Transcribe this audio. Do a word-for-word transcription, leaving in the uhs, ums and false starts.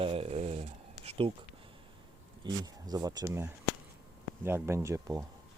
Sztuk i zobaczymy, jak będzie po.